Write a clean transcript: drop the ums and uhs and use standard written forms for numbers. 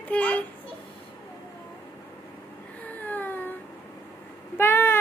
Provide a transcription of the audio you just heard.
थे। हाँ, बाय।